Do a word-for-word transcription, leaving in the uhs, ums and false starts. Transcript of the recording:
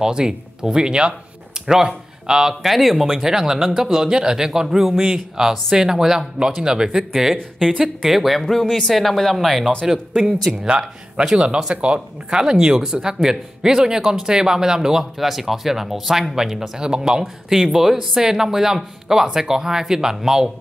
Có gì thú vị nhá. Rồi, à, cái điểm mà mình thấy rằng là nâng cấp lớn nhất ở trên con Realme uh, C năm mươi lăm đó chính là về thiết kế. Thì thiết kế của em Realme C năm mươi lăm này nó sẽ được tinh chỉnh lại. Nói chung là nó sẽ có khá là nhiều cái sự khác biệt. Ví dụ như con C ba mươi lăm đúng không? Chúng ta chỉ có phiên bản màu xanh và nhìn nó sẽ hơi bóng bóng. Thì với C năm mươi lăm các bạn sẽ có hai phiên bản màu.